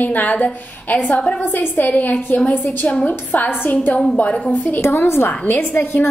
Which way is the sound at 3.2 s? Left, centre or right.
Left.